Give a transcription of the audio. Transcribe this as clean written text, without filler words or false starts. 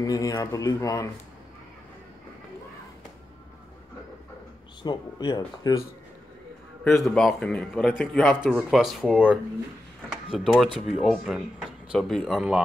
I believe on Snow. Yeah, here's the balcony, but I think you have to request for the door to be open, to be unlocked.